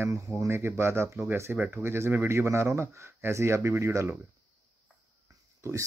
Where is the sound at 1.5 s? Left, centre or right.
Right.